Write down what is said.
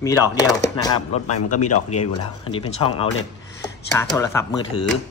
มีดอกเดียวนะครับ รถใหม่มันก็มีดอกเดียวอยู่แล้ว อันนี้เป็นช่อง outlet ชาร์จโทรศัพท์มือถือ